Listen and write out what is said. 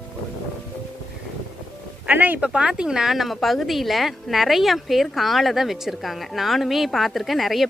அண்ணா, இப்போ பார்த்தீங்கன்னா நம்ம பகுதியில் நிறைய பேர் காளை தான் வச்சுருக்காங்க. நானுமே பார்த்துருக்கேன், நிறைய.